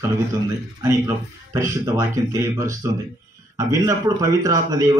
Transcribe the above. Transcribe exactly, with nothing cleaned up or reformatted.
కలుగుతుంది అని పరిశుద్ధ వాక్యం తెలియపరుస్తుంది. ఆ విన్నప్పుడు పవిత్రాత్మ దేవుడు.